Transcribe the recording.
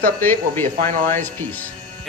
Update will be a finalized piece.